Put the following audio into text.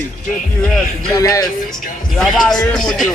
Se Pires. Pires. Ya pare moun yo.